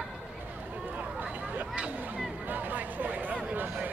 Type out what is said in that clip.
Not my choice.